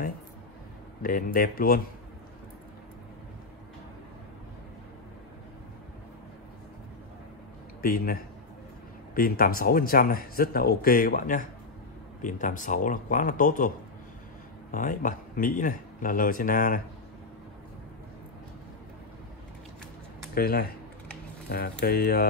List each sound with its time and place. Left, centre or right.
1.0 s speech: left
7.8 s speech: left
20.3 s speech: left